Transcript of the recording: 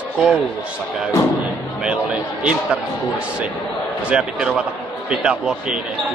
Koulussa käytiin. Meillä oli internetkurssi ja siellä piti ruveta pitää blogia, niin.